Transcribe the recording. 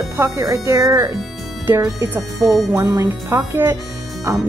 Pocket right there, it's a full one length pocket.